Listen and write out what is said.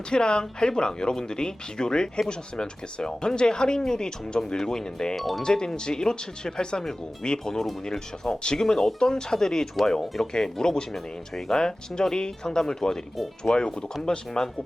렌트랑 할부랑 여러분들이 비교를 해보셨으면 좋겠어요. 현재 할인율이 점점 늘고 있는데 언제든지 1577-8319 위 번호로 문의를 주셔서 지금은 어떤 차들이 좋아요? 이렇게 물어보시면 저희가 친절히 상담을 도와드리고 좋아요, 구독 한 번씩만 꼭.